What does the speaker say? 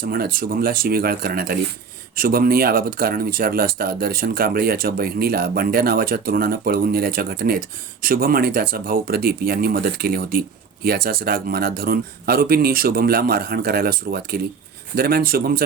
म्हणत शुभमला शिवीगाळ करण्यात आली. शुभमने याबाबत कारण विचारलं असता दर्शन कांबळे याच्या बहिणीला बंड्या नावाच्या तरुणानं पळवून नेल्याच्या घटनेत शुभम आणि त्याचा भाऊ प्रदीप यांनी मदत केली होती. याचाच राग मनात धरून आरोपींनी शुभमला मारहाण करायला सुरुवात केली. दरम्यान शुभमचा